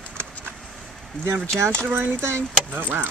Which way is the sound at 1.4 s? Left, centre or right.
Left.